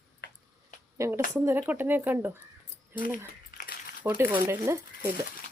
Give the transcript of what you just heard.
ഞങ്ങളുടെ സുന്ദരക്കുട്ടനെ കണ്ടു? ഞങ്ങൾ കൂട്ടിക്കൊണ്ടിരുന്ന് ഇത്.